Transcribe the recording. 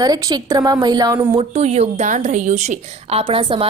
દરેક ક્ષેત્રમાં મહિલાઓનું મોટું યોગદાન રહ્યું છે. આપણા સમાજ.